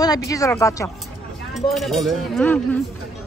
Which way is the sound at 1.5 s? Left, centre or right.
Centre.